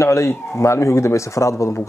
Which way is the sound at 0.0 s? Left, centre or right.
Left.